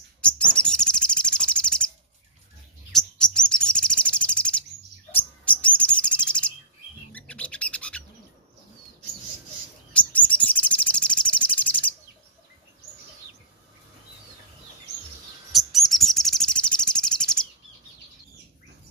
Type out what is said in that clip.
(no speech)